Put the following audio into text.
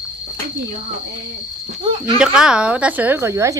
Cái gì vậy hả em? Cho cá ta sửa rồi giữa.